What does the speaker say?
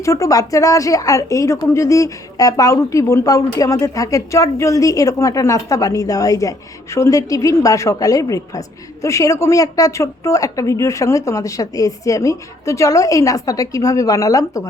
ছোট বাচ্চারা আসে আর এই রকম যদি পাউরুটি, বন পাউরুটি আমাদের থাকে, চট জলদি এরকম একটা নাস্তা বানিয়ে দেওয়াই যায়, সন্ধ্যের টিফিন বা সকালের ব্রেকফাস্ট। তো সেরকমই একটা ছোট্ট একটা ভিডিওর সঙ্গে তোমাদের সাথে এসেছি আমি। তো চলো এই নাস্তাটা কিভাবে বানালাম তোমাদের।